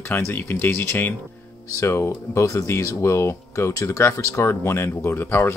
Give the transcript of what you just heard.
Kinds that you can daisy chain. So both of these will go to the graphics card, one end will go to the power.